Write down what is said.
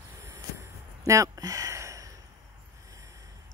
No.